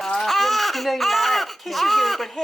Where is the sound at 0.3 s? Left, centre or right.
Centre.